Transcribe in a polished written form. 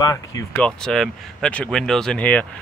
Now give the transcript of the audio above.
Back, you've got electric windows in here.